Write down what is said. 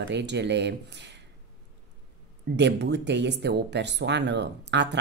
Regele de bâte este o persoană atractivă.